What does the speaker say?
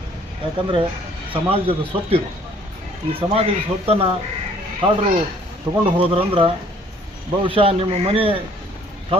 ಯಾಕಂದರೆ ಸಮಾಜದ ಸ್ವತ್ತಿದು. ಈ ಸಮಾಜದ ಸ್ವತ್ತನ್ನು ಕಳ್ಳರು ತೊಗೊಂಡು ಹೋದ್ರಂದ್ರೆ ಬಹುಶಃ ನಿಮ್ಮ ಮನೆ.